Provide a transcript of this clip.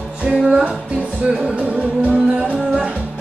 白き砂は。